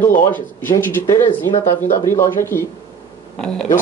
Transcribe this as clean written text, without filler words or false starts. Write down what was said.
Lojas. Gente de Teresina tá vindo abrir loja aqui. Eu